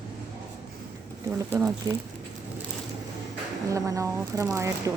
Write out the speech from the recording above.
ട്യൂണിപ്പ് നോക്കി, നല്ല മനോഹരമായ.